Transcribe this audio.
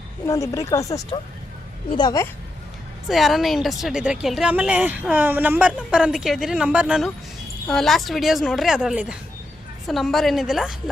ಇನ್ನೊಂದು ಇಬ್ಬರಿಗೆ ಕಳ್ಸೋಷ್ಟು ಇದ್ದಾವೆ. ಸೊ ಯಾರನ್ನ ಇಂಟ್ರೆಸ್ಟೆಡ್ ಇದ್ದರೆ ಕೇಳಿರಿ. ಆಮೇಲೆ ನಂಬರ್ ನಂಬರ್ ಅಂತ ಕೇಳಿದಿರಿ. ನಂಬರ್ ನಾನು ಲಾಸ್ಟ್ ವೀಡಿಯೋಸ್ ನೋಡಿರಿ, ಅದರಲ್ಲಿದೆ. ಸೊ ನಂಬರ್ ಏನಿದೆಲ್ಲ.